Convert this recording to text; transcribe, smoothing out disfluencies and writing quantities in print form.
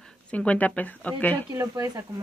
50 pesos, ok. De hecho, aquí lo puedes acomodar.